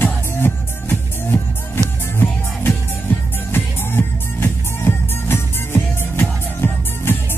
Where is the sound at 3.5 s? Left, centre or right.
Left.